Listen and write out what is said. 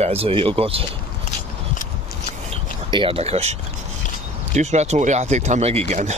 Szerzői jogot. Érdekes. Kis retro játéknál meg igen.